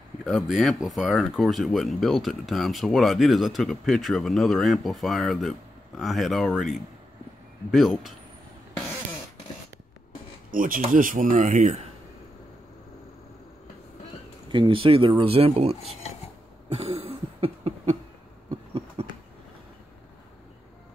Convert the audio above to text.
of the amplifier, and of course it wasn't built at the time. So what I did is I took a picture of another amplifier that I had already built, which is this one right here. Can you see the resemblance?